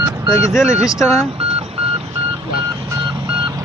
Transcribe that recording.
এটা কি জেলি ফিশটা না?